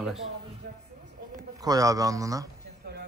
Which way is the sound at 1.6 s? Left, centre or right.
Centre.